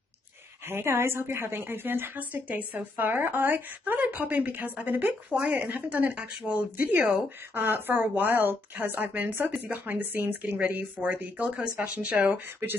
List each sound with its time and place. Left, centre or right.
0.7 s a woman's voice: right
5.3 s speech: centre
5.6 s speech: right
7.5 s a woman's voice: right